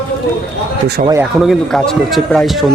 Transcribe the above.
তো সবাই এখনও কিন্তু কাজ করছে, প্রায়।